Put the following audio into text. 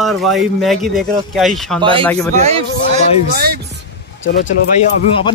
और भाई मैगी देख रहे हो, क्या ही शानदार मैगी बनी है। चलो चलो भाई, अभी वहाँ पर।